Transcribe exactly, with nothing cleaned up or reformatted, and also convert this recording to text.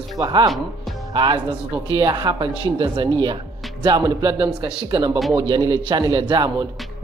Fahamu zinazotokea hapa nchini Tanzania. Diamond Platnumz kashika namba moja, yani ile channel ya Diamond.